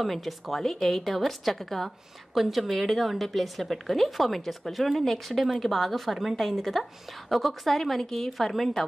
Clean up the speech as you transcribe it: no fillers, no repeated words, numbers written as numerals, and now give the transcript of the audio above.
Ferment చేసుకోవాలి. 8 hours చక్కగా కొంచెం వేడిగా ఉండే ప్లేస్లో పెట్టుకొని ఫర్మెంట్ చేసుకోవాలి. చూడండి, నెక్స్ట్ డే మనకి బాగా ఫర్మెంట్ అయింది కదా. ఒక్కొక్కసారి మనకి ఫర్మెంట్